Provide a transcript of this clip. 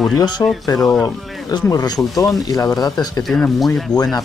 Curioso, pero es muy resultón y la verdad es que tiene muy buena